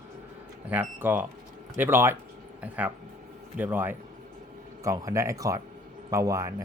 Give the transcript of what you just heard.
นะครับ ก็เรียบร้อยนะครับ เรียบร้อย กล่อง Honda Accord ปาวานนะ